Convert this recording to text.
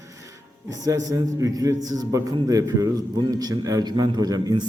İsterseniz ücretsiz bakım da yapıyoruz. Bunun için Ercüment Hocam.